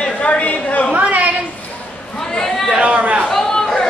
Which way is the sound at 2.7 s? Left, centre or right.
Right.